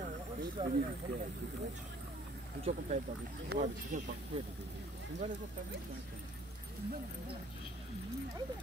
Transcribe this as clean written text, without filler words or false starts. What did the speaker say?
분위기 있게 무조건 뺀다고. 중간에서 빼면.